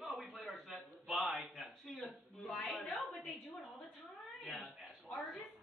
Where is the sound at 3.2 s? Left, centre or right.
Left.